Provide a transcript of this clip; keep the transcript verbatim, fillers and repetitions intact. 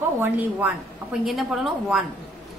அப்போ only one. அப்போ இங்க என்ன பண்ணணும்? ஒன்.